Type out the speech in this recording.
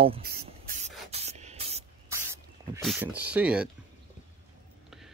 If you can see it,